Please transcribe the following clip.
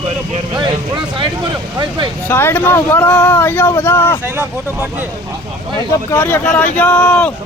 સાઈડમાં ઉભા રહો, આવી જાઓ બધા. ભાજપ કાર્યકર આવી જાઓ.